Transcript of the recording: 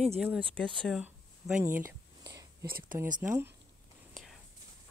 И делают специю ваниль, если кто не знал.